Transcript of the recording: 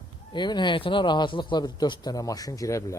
Evin həyətinə rahatlıqla bir 4 dənə maşın girə bilər.